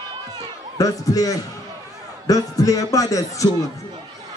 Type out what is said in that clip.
Just play baddest tune.